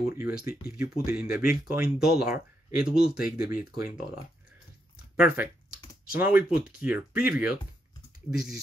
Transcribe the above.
EURUSD. If you put it in the Bitcoin dollar, it will take the Bitcoin dollar. Perfect. So now we put here period. This is